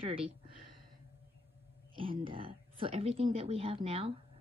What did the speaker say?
Dirty. And so everything that we have now